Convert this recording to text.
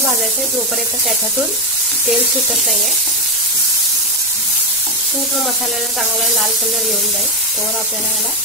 भाजायचं जोपर्यंत त्याच्यातून तेल सुटत नाहीये. पूर्ण मसाल्याला चांगला लाल कलर येऊन जाईल तोवर आपल्याला याला.